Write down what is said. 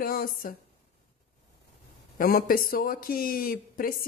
É uma pessoa que precisa.